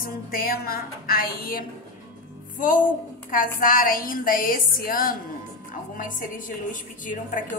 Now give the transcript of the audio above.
Um tema aí, vou casar ainda esse ano? Algumas seres de luz pediram para que eu